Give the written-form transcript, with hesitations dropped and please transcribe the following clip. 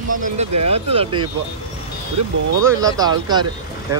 എന്റെ ദേഹത്ത് തട്ടി. ഇപ്പൊ ഒരു ബോധമില്ലാത്ത ആൾക്കാര്.